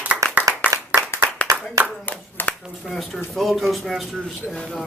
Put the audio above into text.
Thank you very much, Mr. Toastmaster, fellow Toastmasters, and